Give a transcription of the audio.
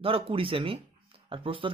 ধরো 20 সেমি, আর প্রস্থর।